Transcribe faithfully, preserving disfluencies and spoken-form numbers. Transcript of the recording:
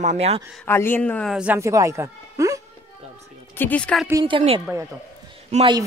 Mea, Alin Zamfiroaică. Hm? Te descarci pe internet, băietul. Mai.